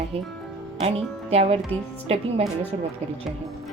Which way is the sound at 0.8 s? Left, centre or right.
Right.